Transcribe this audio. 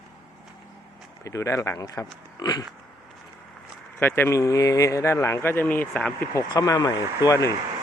ไปดูด้านหลังครับ ก็จะมีด้านหลังก็จะมี 36 เข้ามาใหม่ตัวหนึ่ง